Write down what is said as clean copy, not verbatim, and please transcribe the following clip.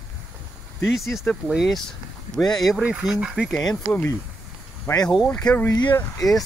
This is the place where everything began for me. My whole career as